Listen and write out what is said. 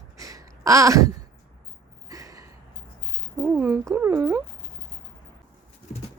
아! 왜 그래?